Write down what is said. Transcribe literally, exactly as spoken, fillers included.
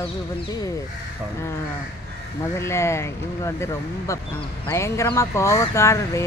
அது வந்து முதல்ல இவங்க வந்து ரொம்ப பயங்கரமாக கோவக்காரர்.